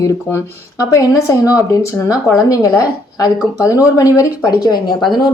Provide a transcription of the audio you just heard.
இருக்கும். அப்போ என்ன செய்யணும் அப்படின்னு சொன்னோம்னா, குழந்தைங்கள அதுக்கு 11 மணி வரைக்கும் படிக்க வைங்க. 11